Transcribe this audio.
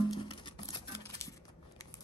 (no speech)